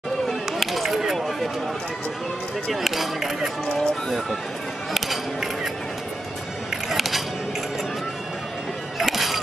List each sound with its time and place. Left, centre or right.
0.3 s chop: centre
2.7 s speech: centre
4.9 s music: centre
6.9 s music: centre
9.0 s music: centre